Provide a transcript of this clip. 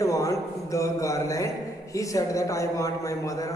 Want the garland. He said that I want my mother.